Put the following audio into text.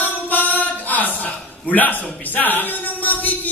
Pag-asa. Mula sa umpisa, Yun ang makikita.